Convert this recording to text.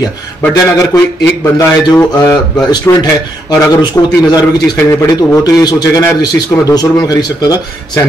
But then अगर कोई एक बंदा है जो स्टूडेंट है और अगर उसको 3000 रुपए की चीज़ खरीदनी पड़े तो वो तो ये सोचेगा ना यार जिस चीज़ को मैं 200 रुपये में खरीद सकता था।